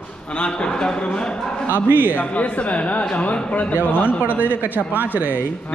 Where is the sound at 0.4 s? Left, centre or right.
Left.